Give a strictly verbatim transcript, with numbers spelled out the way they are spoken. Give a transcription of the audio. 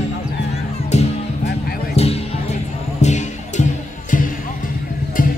来排位。